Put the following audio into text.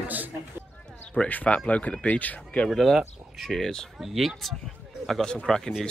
British fat bloke at the beach. Get rid of that. Cheers. Yeet. I got some cracking news.